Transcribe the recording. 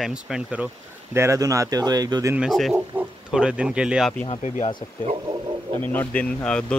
Time spend करो। देहरादून आते हो तो एक दो दिन में से थोड़े दिन के लिए आप यहाँ पे भी आ सकते हो। I mean not दिन, दो।